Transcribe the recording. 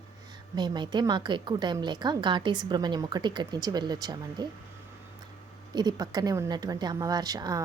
మేమైతే మాకు ఎక్కువ టైం లేక ఘాటీ సుబ్రహ్మణ్యం ఒకటి ఇక్కడి నుంచి వెళ్ళొచ్చామండి. ఇది పక్కనే ఉన్నటువంటి అమ్మవారి.